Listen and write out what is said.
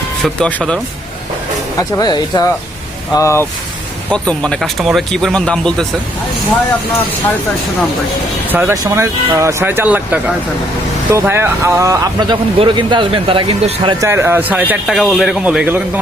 সত্যি অসাধারণ। আচ্ছা ভাইয়া, এটা কত, মানে কাস্টমাররা কি পরিমাণ দাম বলতেছে? ভাই আপনার 450 দাম পাইছে। 450 মানে 4.5 লাখ টাকা। 4.5 লাখ। তো ভাইয়া, আপনারা যখন গরু কিনতে আসবেন তারা কিন্তু 4.5 টাকা বলবে, এরকম বলবে, এগুলো কিন্তু।